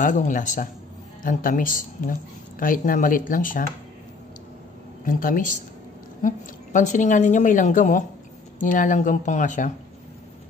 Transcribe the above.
Bagong lasa. Ang tamis, no? Kahit na maliit lang siya, ang tamis. Pansinin nga ninyo, may langgam, oh. Nilalanggam pa nga siya.